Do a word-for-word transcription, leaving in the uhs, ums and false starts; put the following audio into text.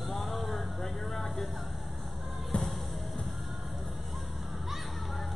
Come on over, bring your rackets.